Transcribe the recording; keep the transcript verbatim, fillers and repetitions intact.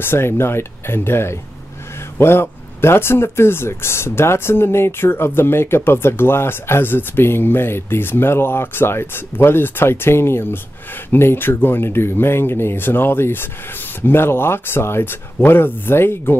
Same night and day. Well, that's in the physics. That's in the nature of the makeup of the glass as it's being made. These metal oxides. What is titanium's nature going to do? Manganese and all these metal oxides, what are they going